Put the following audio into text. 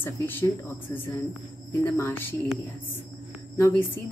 Sufficient oxygen in the marshy areas. Now we see.